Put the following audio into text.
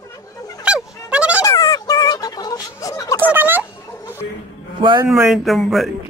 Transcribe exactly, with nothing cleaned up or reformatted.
Puan main tempat.